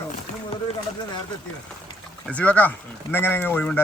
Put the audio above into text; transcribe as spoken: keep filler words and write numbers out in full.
നസീബക്ക, ഇന്നെങ്ങനെ ഒഴിവുണ്ടാ?